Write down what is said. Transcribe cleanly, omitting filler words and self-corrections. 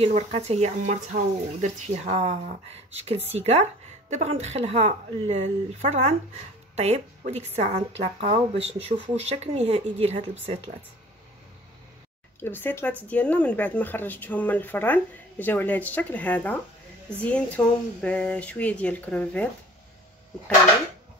الورقة هي عمرتها ودرت فيها شكل سيجار. دابا غندخلها للفران طيب، وديك الساعة نتلاقاو باش نشوفوا الشكل النهائي ديال هاد البسيطلات. البسيطلات ديالنا من بعد ما خرجتهم من الفران جاو على هذا الشكل هذا، زينتهم بشوية ديال الكروفيت مقلي.